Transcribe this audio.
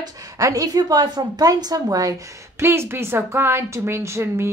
And if you buy from Paint Someway, please be so kind to mention me.